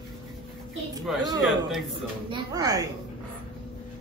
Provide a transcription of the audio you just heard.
Right, she got to think so. Right.